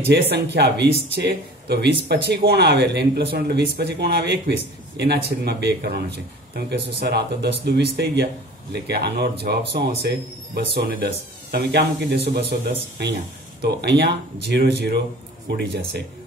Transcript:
જે સંખ્યા 20 છે તો 20 પછી કોણ આવે? એટલે n plus 1 એટલે 20 પછી કોણ આવે? 21. એના છેદમાં 2 કરવાનો છે. તમે કહેશો સર આ તો 10 દુ 20 થઈ ગયા, એટલે કે આનો જવાબ શું આવશે? 210. તમે ક્યાં મૂકી દેશો 210? અહીંયા. તો અહીંયા 0 0 ઉડી જશે.